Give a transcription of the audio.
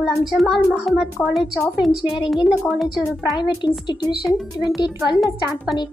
Jamal Mohammed college of engineering. இந்த college ஒரு private institution. 2012 start பண்ணி.